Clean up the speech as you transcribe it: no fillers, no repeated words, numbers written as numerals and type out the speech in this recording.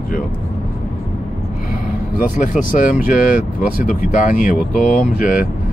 Že jo. Zaslechl jsem, že vlastně to chytání je o tom, že